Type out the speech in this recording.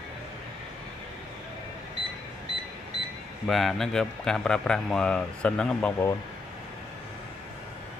បាទហ្នឹងគឺការប្រើប្រាស់ម៉ាស៊ីនហ្នឹងបងប្អូន។